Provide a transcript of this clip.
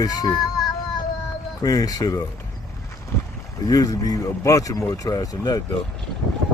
Shit. Clean shit up. It usually be a bunch of more trash than that though.